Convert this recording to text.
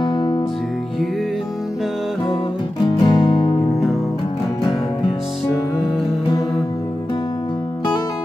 Do you know? You know I love you so.